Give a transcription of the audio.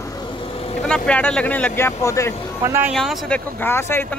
कितना प्यारा लगने लग गया पौधे, वरना यहाँ से देखो घास है इतना।